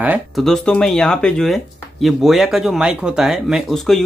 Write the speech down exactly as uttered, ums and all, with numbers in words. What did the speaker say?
है। तो दोस्तों मैं यहाँ पे जो है ये बोया का जो माइक होता है मैं उसको।